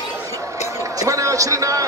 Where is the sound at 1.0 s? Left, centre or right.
Right.